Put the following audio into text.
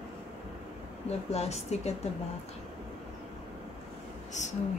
The plastic at the back. So